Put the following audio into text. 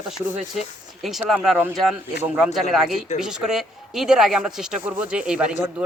শুরু হয়েছে। ইনশাল্লাহ আমরা রমজান এবং রমজানের আগেই, বিশেষ করে ঈদের আগে আমরা চেষ্টা করব যে এই বাড়িঘর।